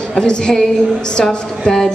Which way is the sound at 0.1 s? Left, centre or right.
Centre.